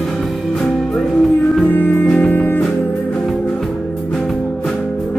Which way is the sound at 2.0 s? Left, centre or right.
Left.